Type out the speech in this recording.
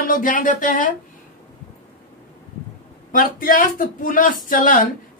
हम लोग ध्यान देते हैं। प्रत्यास्थ पुनश्चलन।